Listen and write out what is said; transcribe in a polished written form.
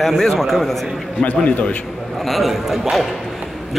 É a mesma câmera sempre. Mais bonita hoje. Tá nada, tá igual.